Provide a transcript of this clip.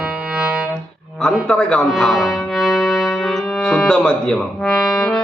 అంతరగాంధారం శుద్ధ మధ్యమం.